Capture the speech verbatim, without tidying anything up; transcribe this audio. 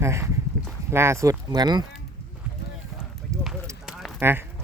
อ่ะ ล่าสุดเหมือน นะ